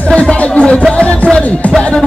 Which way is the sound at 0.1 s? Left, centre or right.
Left.